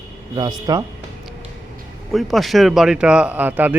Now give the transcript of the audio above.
রাস্তা। ওই পাশের বাড়িটা তাদের।